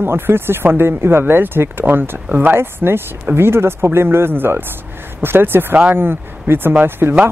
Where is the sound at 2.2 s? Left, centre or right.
Right.